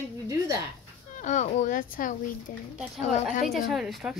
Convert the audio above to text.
You do that. Oh, well, that's how we did it. That's how I think that's how it instructs.